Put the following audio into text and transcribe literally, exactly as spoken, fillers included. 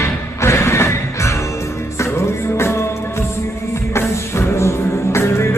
So you want to see the show? Really.